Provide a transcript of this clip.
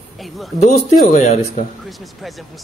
दोस्ती होगा यार इसका।